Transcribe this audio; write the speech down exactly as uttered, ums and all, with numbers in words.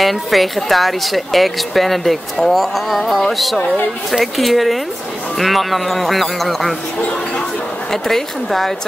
En vegetarische eggs Benedict. Oh, zo trek hierin. Nam, nam, nam, nam, nam, nam. Het regent buiten.